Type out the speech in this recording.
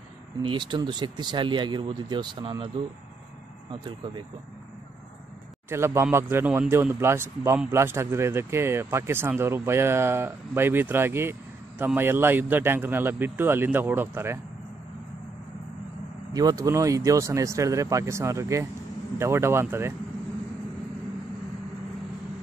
ಇನ್ನು ಎಷ್ಟೊಂದು ಶಕ್ತಿಶಾಲಿಯಾಗಿರ್ಬೋದು ಈ ದೇವಸ್ಥಾನ ಅನ್ನೋದು ನಾವು ತಿಳ್ಕೋಬೇಕು. ಇಷ್ಟೆಲ್ಲ ಬಾಂಬ್ ಹಾಕಿದ್ರೇನು ಒಂದೇ ಒಂದು ಬಾಂಬ್ ಬ್ಲಾಸ್ಟ್ ಆಗದಿರೋದಕ್ಕೆ ಪಾಕಿಸ್ತಾನದವರು ಭಯಭೀತರಾಗಿ ತಮ್ಮ ಎಲ್ಲ ಯುದ್ಧ ಟ್ಯಾಂಕರ್ನೆಲ್ಲ ಬಿಟ್ಟು ಅಲ್ಲಿಂದ ಓಡೋಗ್ತಾರೆ. ಇವತ್ತಿಗೂ ಈ ದೇವಸ್ಥಾನ ಹೆಸರು ಹೇಳಿದ್ರೆ ಪಾಕಿಸ್ತಾನವ್ರಿಗೆ ಡವ ಡವ ಅಂತದೆ.